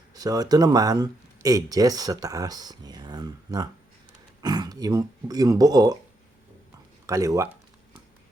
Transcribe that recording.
So, ito naman, edges sa taas. Yan, no. Yung buo, kaliwa.